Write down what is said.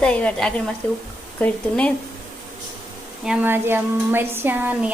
આગળ માંથી કરતું ને એમાં જે આ મરચાં ને.